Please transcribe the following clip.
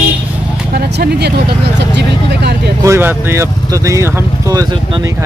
पर अच्छा नहीं दिया था होटल में, सब्जी बिल्कुल बेकार दिया था। कोई बात नहीं, अब तो नहीं, हम तो वैसे उतना नहीं खाए।